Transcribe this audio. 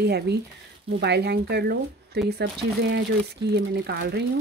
Heavy mobile hang कर लो। तो ये सब चीज़ें हैं जो इसकी ये मैं निकाल रही हूँ।